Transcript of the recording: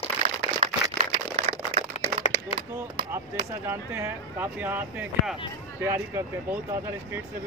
तो दोस्तों, आप जैसा जानते हैं, आप यहाँ आते हैं, क्या तैयारी करते हैं, बहुत अदर स्टेट से भी।